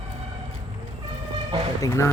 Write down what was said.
பார்த்தீங்கன்னா.